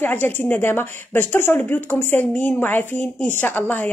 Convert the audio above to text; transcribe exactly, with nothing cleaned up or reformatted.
في عجله الندامة باش ترجعوا لبيوتكم سالمين معافين ان شاء الله.